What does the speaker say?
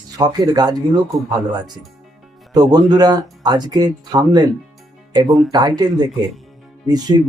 শখের গাছগুলো খুব ভালো আছে। তো বন্ধুরা, আজকে থাম্বনেল এবং টাইটেল দেখে নিশ্চয়ই।